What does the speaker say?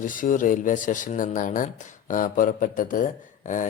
Thrissur railway സ്റ്റേഷനിൽ നിന്നാണ് പുറപ്പെട്ടത്.